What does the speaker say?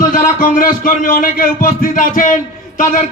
যারা কংগ্রেস কর্মী অনেকে উপস্থিত আছেন, তাদের।